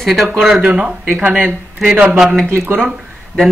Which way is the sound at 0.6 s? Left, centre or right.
Right.